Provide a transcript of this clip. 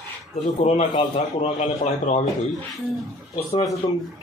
तो जो कोरोना काल था, कोरोना काल में पढ़ाई प्रभावित हुई, उस समय से तुम।